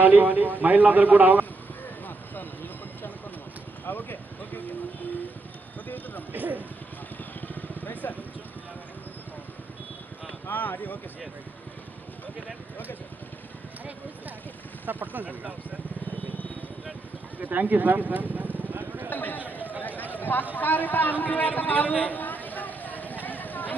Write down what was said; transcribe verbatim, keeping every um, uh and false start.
మహిళలందరూ కూడా. Thank you sir. సంస్కారిత అణచివేత కాదు.